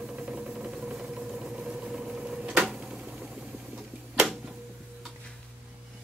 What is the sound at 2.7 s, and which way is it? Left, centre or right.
Tick-tock, centre.